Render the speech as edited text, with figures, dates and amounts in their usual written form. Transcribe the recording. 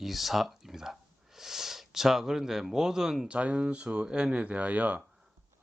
24입니다. 자, 그런데 모든 자연수 n에 대하여.